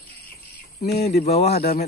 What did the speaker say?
Ini di bawah ada.